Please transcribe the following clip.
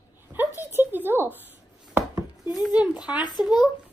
How do you take this off? This is impossible.